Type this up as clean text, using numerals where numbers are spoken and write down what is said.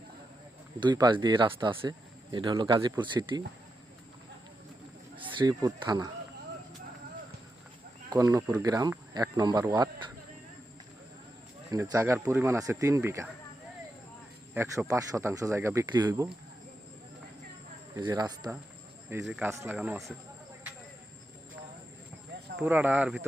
দুই পাশ দিয়ে রাস্তা আছে। এটা হলো গাজীপুর সিটি, শ্রীপুর থানা, কর্ণপুর গ্রাম, 1 নম্বর ওয়ার্ড। এখানে জায়গার পরিমাণ আছে 3 বিঘা, 105 শতাংশ জায়গা বিক্রি হইব। এই যে রাস্তা, এই যে গাছ লাগানো আছে পুরাটার ভিতর।